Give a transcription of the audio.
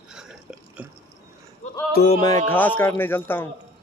तो मैं घास काटने चलता हूँ।